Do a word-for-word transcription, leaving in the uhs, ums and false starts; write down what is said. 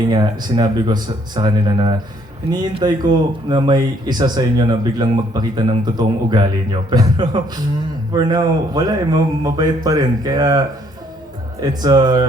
Nga, sinabi ko sa, sa kanila na hinihintay ko na may isa sa inyo na biglang magpakita ng totoong ugali nyo. Pero for now, wala eh, ma- mabait pa rin. Kaya it's a.